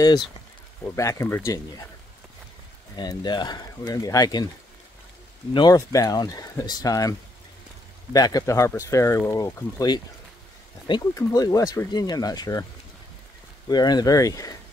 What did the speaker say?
Is we're back in Virginia, and we're going to be hiking northbound this time back up to Harpers Ferry, where we'll complete, I think we complete West Virginia, I'm not sure. We are in the very